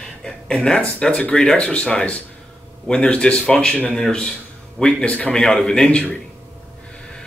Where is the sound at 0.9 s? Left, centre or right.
Left.